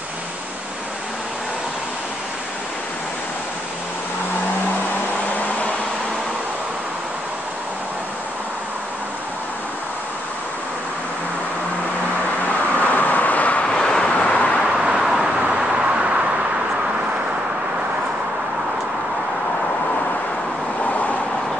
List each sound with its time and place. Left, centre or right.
12.4 s vehicle: left
13.7 s vehicle: centre
14.6 s vehicle: right
20.8 s vehicle: left